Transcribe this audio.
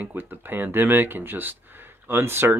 With the pandemic and just uncertainty.